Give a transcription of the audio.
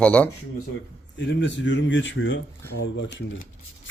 Falan. Şimdi mesela bak, elimle siliyorum, geçmiyor. Abi bak şimdi.